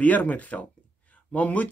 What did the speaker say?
Met geld nie. Maar moet